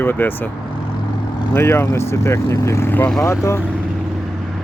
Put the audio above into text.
Одеса. Наявності техніки багато.